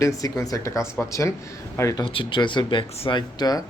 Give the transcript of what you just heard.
Sequence একটা কাজ পাচ্ছেন। আর এটা হচ্ছে ড্রেসের ব্যাক সাইডটা।